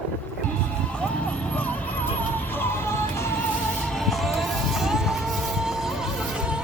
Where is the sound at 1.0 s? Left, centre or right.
Left.